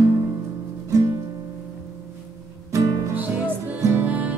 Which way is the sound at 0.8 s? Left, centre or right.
Right.